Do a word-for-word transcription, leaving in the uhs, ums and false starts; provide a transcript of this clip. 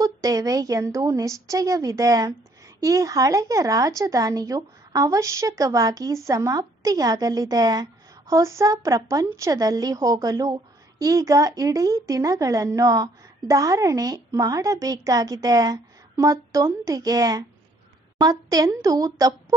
ಹೋಗುತ್ತೇವೆ ಎಂದು ನಿಶ್ಚಯವಿದೆ. ಈ ಹಳೆಯ ರಾಜಧಾನಿಯು ಅವಶ್ಯಕವಾಗಿ ಸಮಾಪ್ತಿಯಾಗಲಿದೆ. ಹೊಸ ಪ್ರಪಂಚದಲ್ಲಿ ಹೋಗಲು ಈಗ ಇಡೀ ದಿನಗಳನ್ನು ಧಾರಣೆ ಮಾಡಬೇಕಾಗಿದೆ. ಮತ್ತೊಂದಿಗೆ ಮತ್ತೆಂದೂ ತಪ್ಪು.